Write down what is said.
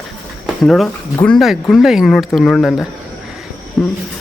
ನೋಡು, ಗುಂಡ ಗುಂಡ ಹೆಂಗೆ ನೋಡ್ತೀವಿ ನೋಡು ನನ್ನ.